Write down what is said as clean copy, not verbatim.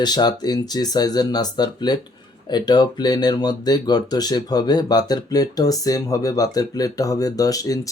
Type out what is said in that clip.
7 ইঞ্চি সাইজের নাস্তার প্লেট, এটাও প্লেনের মধ্যে গর্ত শেপ হবে। ভাতের প্লেটটাও সেম হবে, ভাতের প্লেটটা হবে 10 ইঞ্চি।